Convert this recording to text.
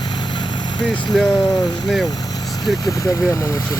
Після жнив скільки буде вимолочено.